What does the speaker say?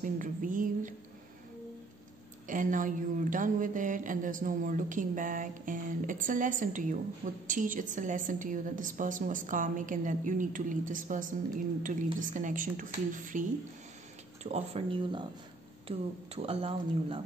Been revealed, and now you're done with it, and there's no more looking back. And it's a lesson to you. With teach, it's a lesson to you that this person was karmic and that you need to leave this person, you need to leave this connection to feel free, to offer new love, to allow new love.